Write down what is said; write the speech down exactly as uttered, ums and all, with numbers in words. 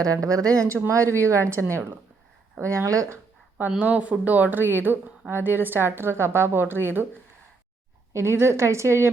കയറാണ്ട് വെറുതെ ഞാൻ ചുമ്മാ ഒരു വ്യൂ കാണിച്ചെന്നേ ഉള്ളൂ. അപ്പോൾ ഞങ്ങൾ വന്നു, ഫുഡ് ഓർഡർ ചെയ്തു. ആദ്യം ഒരു starter kebab order ചെയ്തു. ഇനി ഇത് കഴിച്ച് കഴിയുമ്പോൾ.